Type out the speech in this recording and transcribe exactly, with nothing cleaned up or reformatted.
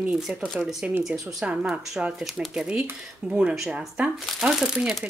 Semințe, tot felul de semințe, susan, mac și alte șmecherii, bună și asta. Altă pâine.